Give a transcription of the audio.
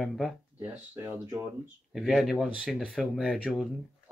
Remember? Yes, they are the Jordans. Have you anyone seen the film Air Jordan?